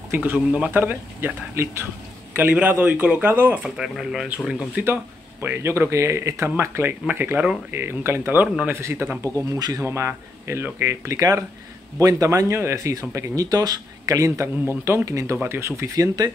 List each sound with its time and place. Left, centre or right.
0.1 s speech: right
2.3 s speech: centre
3.7 s speech: centre
4.8 s speech: right
9.4 s speech: right
9.8 s speech: right
15.3 s speech: right